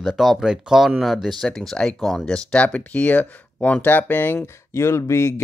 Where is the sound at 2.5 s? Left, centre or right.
Centre.